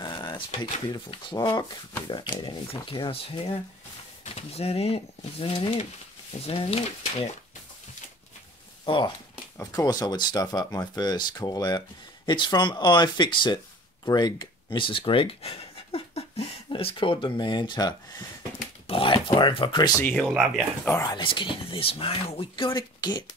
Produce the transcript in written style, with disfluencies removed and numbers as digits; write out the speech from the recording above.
It's Pete's Beautiful Clock. We don't need anything else here. Is that it? Is that it? Is that it? Yeah. Oh, of course I would stuff up my first call out. It's from iFixit, Greg, Mrs. Greg. It's called the Manta. Buy it for him, for Chrissy. He'll love you. All right, let's get into this mail. We got to get